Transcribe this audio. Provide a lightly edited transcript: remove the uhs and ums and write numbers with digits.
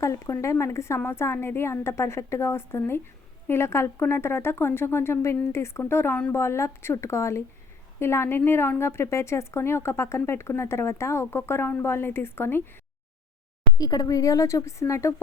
కలుపుకుంటే మనకి సమోసా అనేది అంత పర్ఫెక్ట్గా వస్తుంది. ఇలా కలుపుకున్న తర్వాత కొంచెం కొంచెం పిండిని తీసుకుంటూ రౌండ్ బాల్లా చుట్టుకోవాలి. ఇలా అన్నింటినీ రౌండ్గా ప్రిపేర్ చేసుకొని ఒక పక్కన పెట్టుకున్న తర్వాత ఒక్కొక్క రౌండ్ బాల్ని తీసుకొని ఇక్కడ వీడియోలో చూపిస్తున్నట్టు.